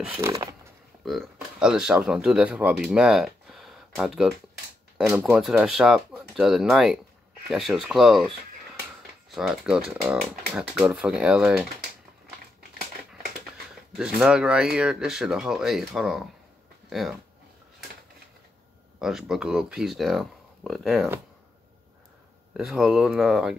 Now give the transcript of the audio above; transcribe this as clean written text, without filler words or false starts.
Shit. But other shops don't do that. That's why I be mad. I have to go, and I'm going to that shop the other night. That shit was closed. So I have to go to fucking LA. This nug right here, this shit a whole, hey, hold on. Damn. I just broke a little piece down. But damn. This whole little nug, I